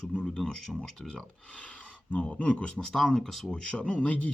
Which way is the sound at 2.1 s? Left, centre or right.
Left.